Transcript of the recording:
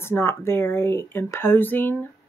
It's not very imposing.